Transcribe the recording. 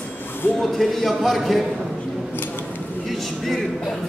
Bu oteli yaparken hiçbir